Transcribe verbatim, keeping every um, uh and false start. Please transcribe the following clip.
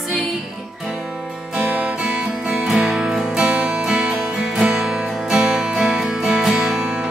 See.